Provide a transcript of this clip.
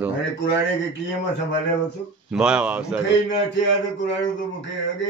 هاڻي ڪراڙي کي ڪيئن مان سنڀاليان ورتو؟ واهه واهه. مون کي ئي نه اچي ها ته ڪراڙو ته مون کي اڳي.